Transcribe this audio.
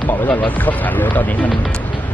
บอกไว้ก่อนว่าข้าวสารโรสตอนนี้มัน